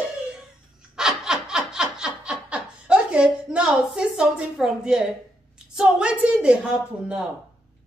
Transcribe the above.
Okay, now see something from there. So wetin dey happen now?